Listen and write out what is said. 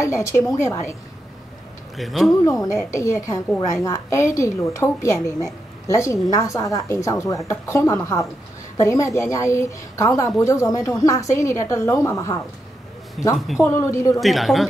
လိုက်လံချေမုန်းခဲ့ပါတယ် ကဲနော် ကျူးလွန်တဲ့တရားခံကိုယ်တိုင်ကအဲ့ဒီလိုထုတ်ပြန်ပေမဲ့လက်ရှိ NASA ကအိမ်ဆောင်ဆိုတာတခွန်းမှမဟုတ်ဘူး။သတင်းမှန်ပြန်ကြားရေးခေါင်းဆောင်ဗိုလ်ချုပ်ဇော်မင်းထွန်းနှာစေးနေတဲ့တလုံးမှမဟုတ်ဘူးနော်။ဟိုလိုလိုဒီလိုလိုနဲ့ဖုံး